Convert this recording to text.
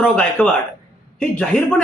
गायकवाड हे जाहीरपणे.